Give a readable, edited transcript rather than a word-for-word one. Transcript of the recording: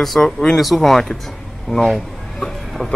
So we're in the supermarket now. After